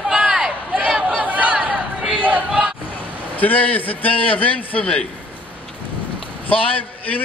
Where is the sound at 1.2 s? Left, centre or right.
Right.